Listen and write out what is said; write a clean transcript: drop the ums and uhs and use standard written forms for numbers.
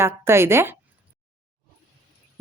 ಆಗ್ತಾ ಇದೆ.